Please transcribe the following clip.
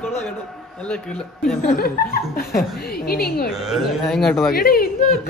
കൊള്ളാം കേട്ടോ, നല്ല കിലോ. ഇനി ഇങ്ങോട്ട്. ഇങ്ങോട്ട് നോക്കി. എടാ, എന്തുവാ?